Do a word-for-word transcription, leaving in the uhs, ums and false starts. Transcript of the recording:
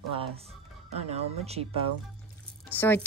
less. I know, I'm a cheapo. So I